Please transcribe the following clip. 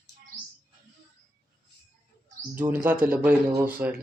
दोन्ही जातेल्या बहिणी उपसायला.